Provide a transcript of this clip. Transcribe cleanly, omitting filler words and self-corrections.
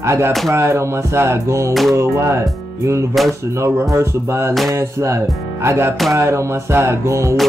I got pride on my side, going worldwide. Universal, no rehearsal by a landslide. I got pride on my side, going worldwide.